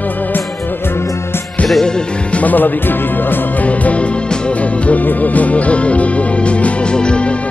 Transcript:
Querer, mamá, la vida.